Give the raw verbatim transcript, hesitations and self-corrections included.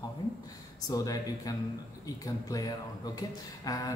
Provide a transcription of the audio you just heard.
Point so that you can you can play around. Okay, and.